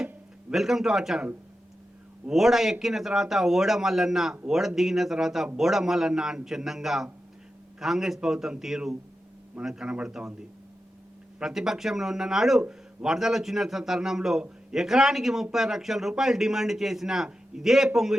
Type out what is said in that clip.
Welcome to our channel. ఓడ ఎక్కిన తర్వాత ఓడ మల్లన్న, ఓడ దిగిన తర్వాత బోడ మల్లన్న అని చందంగా కాంగ్రెస్ ప్రభుత్వం తీరు మనకు కనబడుతూ ఉంది. ప్రతిపక్షంలో ఉన్న నాడు వరదలు వచ్చిన తరుణంలో ఎకరానికి 30 లక్షల రూపాయలు డిమాండ్ చేసిన ఇదే.